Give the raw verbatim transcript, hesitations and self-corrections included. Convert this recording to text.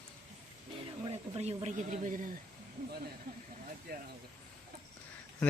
நேராக கூட கொப்பரைக்கு கொப்பரைக்கு திருப்பி வச்சுட்டாரு.